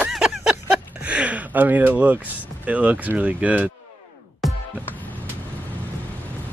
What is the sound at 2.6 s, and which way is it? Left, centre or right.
Speech, centre.